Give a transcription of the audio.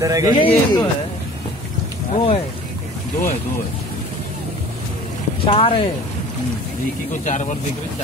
ये तो है, वो है, दो है, दो है, चार है। एक ही को चार बार देख रहे।